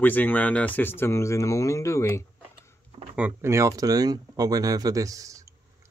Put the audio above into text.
Whizzing round our systems in the morning, do we? Or in the afternoon, or whenever this.